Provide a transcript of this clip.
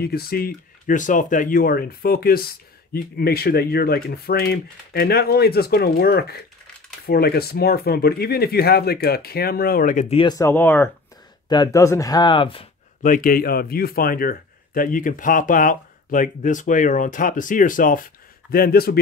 You can see yourself that you are in focus. You make sure that you're like in frame. And not only is this going to work for like a smartphone, but even if you have like a camera or like a DSLR that doesn't have like a viewfinder that you can pop out like this way or on top to see yourself, then this would be